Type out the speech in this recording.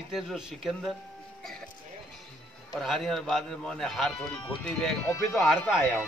जीते जो सिकंदर और हारिया बाद में मोने हार थोड़ी खोटी वे, ओपी तो हारता आया हूँ।